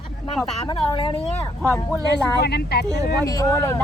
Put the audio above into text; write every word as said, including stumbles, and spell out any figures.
น้ำตามันออกแล้วเนี่ย ขอบคุณหลายๆที่พ่อโจเลย